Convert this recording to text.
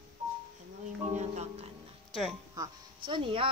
很容易泌尿道感染。对。好，所以你要。